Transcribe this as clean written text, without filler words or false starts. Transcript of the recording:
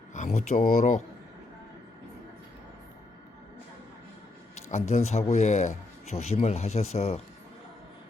아무쪼록 안전사고에 조심을 하셔서.